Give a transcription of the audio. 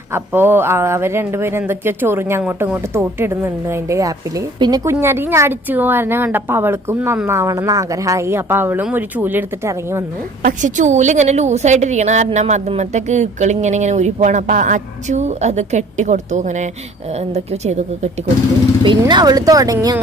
അപ്പോൾ അവർ രണ്ടുപേരും എന്തൊക്കെയോ ചൊറിഞ്ഞ് അങ്ങോട്ടും ഇങ്ങോട്ടും തോട്ടിടുന്നുണ്ട് അതിന്റെ ഗ്യാപ്പിൽ. പിന്നെ കുഞ്ഞാരി ഞാൻ അടിച്ചു കാരണം കണ്ടപ്പോൾ അവൾക്കും നന്നാവണം എന്ന് ആഗ്രഹമായി. അപ്പോൾ അവളും ഒരു ചൂലെടുത്തിട്ട് ഇറങ്ങി വന്നു. പക്ഷെ ചൂല് ഇങ്ങനെ ലൂസായിട്ടിരിക്കണ കാരണം അതുമത്തെ കീക്കൾ ഇങ്ങനെ ഇങ്ങനെ ഊരി പോകണം. അപ്പൊ അച്ചു അത് കെട്ടി കൊടുത്തു, ഇങ്ങനെ എന്തൊക്കെയോ ചെയ്തൊക്കെ കെട്ടിക്കൊടുത്തു. പിന്നെ അവള് തുടങ്ങി.